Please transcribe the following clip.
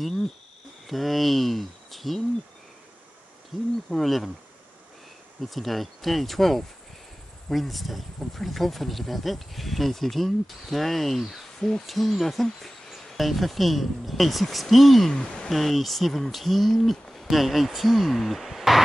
Day 10? 10 or 11? It's a day. Day 12. Wednesday. I'm pretty confident about that. Day 13. Day 14, I think. Day 15. Day 16. Day 17. Day 18.